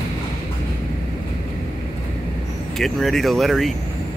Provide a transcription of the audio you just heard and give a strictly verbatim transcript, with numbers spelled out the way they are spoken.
Getting ready to let her eat.